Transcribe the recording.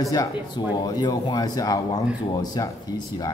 一下，左右晃一下啊，往左下提起来。